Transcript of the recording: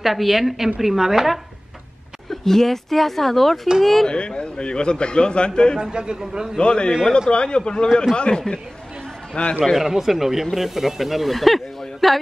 Está bien en primavera. ¿Y este asador, Fidel? Le llegó Santa Claus antes. No, le llegó el otro año, pero no lo había armado. Lo agarramos en noviembre, pero apenas lo estamos. Está